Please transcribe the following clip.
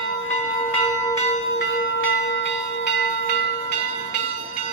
(no speech)